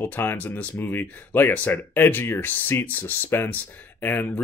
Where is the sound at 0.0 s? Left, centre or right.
Left.